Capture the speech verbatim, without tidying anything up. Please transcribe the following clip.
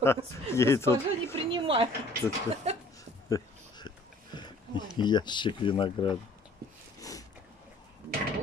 Ей тут Госпожа не принимает. Ящик винограда.